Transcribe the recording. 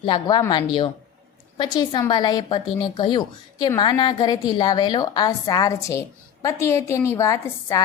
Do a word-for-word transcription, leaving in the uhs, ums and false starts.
લાગવા માંડ્યો. પછી સંબાલાએ પતિને કહ્યું કે માના ઘરેથી લાવેલો આ સાર છે. પતિએ તેની વાત.